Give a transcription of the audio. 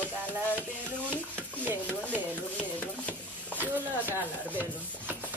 Colour balloon, balloon, balloon, balloon, yellow colour balloon.